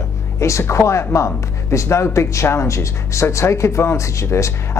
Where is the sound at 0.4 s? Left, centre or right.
Left.